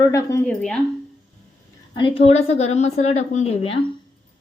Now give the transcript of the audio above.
टाकून घेऊया आणि थोडासा गरम मसाला टाकून घेऊया.